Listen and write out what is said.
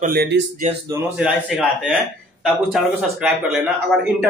Ladies gents दोनों सिलाई सिखाते हैं, तो आप उस चैनल को सब्सक्राइब कर लेना। अगर इंटर।